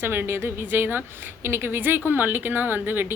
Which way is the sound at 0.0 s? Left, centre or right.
Right.